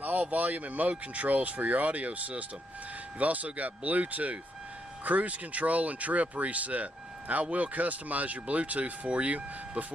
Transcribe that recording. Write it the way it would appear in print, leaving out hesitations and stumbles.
All volume and mode controls for your audio system. You've also got Bluetooth, cruise control, and trip reset. I will customize your Bluetooth for you before.